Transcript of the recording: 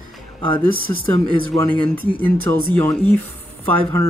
This system is running an Intel Xeon E500.